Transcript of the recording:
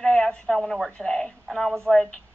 Asked if I want to work today, and I was like,